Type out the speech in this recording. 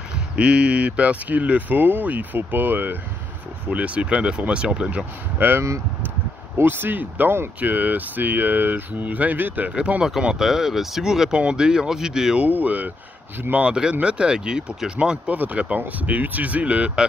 Et parce qu'il le faut, il faut pas... Faut laisser plein d'informations à plein de gens. Aussi, donc, je vous invite à répondre en commentaire. Si vous répondez en vidéo, je vous demanderai de me taguer pour que je manque pas votre réponse et utiliser le